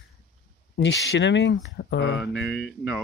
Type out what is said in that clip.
Nishinaming? Or? No.